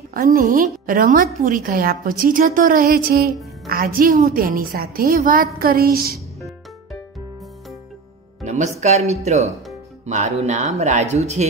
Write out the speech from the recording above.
અને રમત પૂરી થયા પછી જતો રહે છે. આજે હું તેની સાથે વાત કરીશ. નમસ્કાર મિત્ર, મારું નામ રાજુ છે.